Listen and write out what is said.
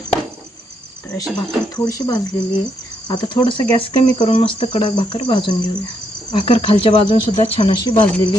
तर अशी भाकर थोडीशी भाजलेली आहे. आता थोडंसं गॅस कमी करून मस्त कडक भाकर भाजून घेऊया. भाकर खालच्या बाजून सुद्धा छान अशी भाजलेली.